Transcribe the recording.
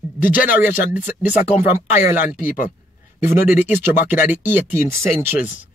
The generation, this a come from Ireland, people. If you know the history back in the 18th centuries.